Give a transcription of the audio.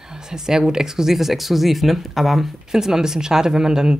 Das heißt sehr gut, exklusiv ist exklusiv, ne? Aber ich finde es immer ein bisschen schade, wenn man dann